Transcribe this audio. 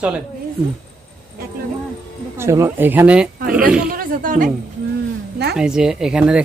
চলেন। চলো এখানে। এই যে এখানে।